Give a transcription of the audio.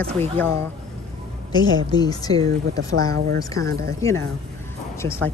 Last week, y'all, they have these too with the flowers, kind of, you know, just like.